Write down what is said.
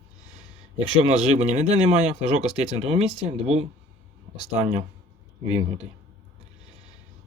Якщо в нас живлення ніде немає, флажок остається на тому місці, де був останньо вімкнутий.